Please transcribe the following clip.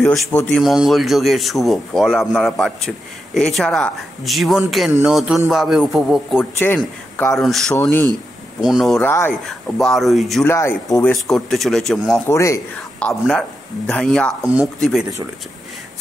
বৃহস্পতি মঙ্গল যোগের শুভ ফল আপনারা পাচ্ছেন। এছাড়া জীবনকে নতুনভাবে উপভোগ করছেন, কারণ শনি পুনরায় 12ই জুলাই প্রবেশ করতে চলেছে মকরে, আপনার ধাইয়া মুক্তি পেতে চলেছে।